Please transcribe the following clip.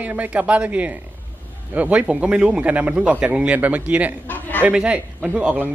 ไม่กลับบ้านสักที เออเฮ้ยผมก็ไม่รู้เหมือนกันนะมันเพิ่งออกจากโรงเรียนไปเมื่อกี้เนี่ยเอ้ยไม่ใช่มันเพิ่งออกโรง